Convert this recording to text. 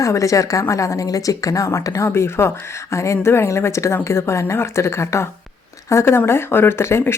അവൽ ചേർക്കാം, അല്ലാന്നുണ്ടെങ്കിൽ ചിക്കനോ മട്ടനോ ബീഫോ അങ്ങനെ എന്ത് വേണമെങ്കിലും വെച്ചിട്ട് നമുക്കിതുപോലെ തന്നെ വറുത്തെടുക്കാം കേട്ടോ. അതൊക്കെ നമ്മുടെ ഓരോരുത്തരുടെയും.